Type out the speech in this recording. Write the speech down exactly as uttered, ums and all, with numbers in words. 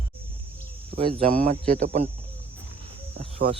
તો એ જમવા જ છે તો પણ સોસ.